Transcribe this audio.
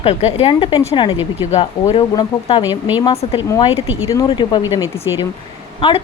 രണ്ട് പെൻഷനാണ് ലഭിക്കുക. ഓരോ ഗുണഭോക്താവിനും മെയ് മാസത്തിൽ 3200 രൂപ വീതം എത്തിച്ചേരും. അടുത്ത